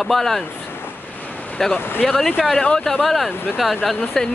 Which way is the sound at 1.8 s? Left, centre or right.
Left.